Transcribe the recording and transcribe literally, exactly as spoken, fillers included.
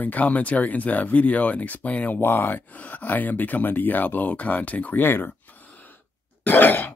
Commentary into that video and explaining why I am becoming a Diablo content creator.